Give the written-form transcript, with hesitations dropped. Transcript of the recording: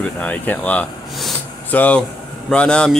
It now, you can't lie. So right now I'm